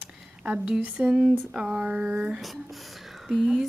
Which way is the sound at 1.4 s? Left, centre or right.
Centre.